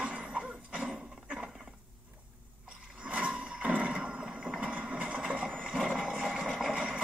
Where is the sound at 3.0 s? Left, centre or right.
Right; by 6.4 s centre.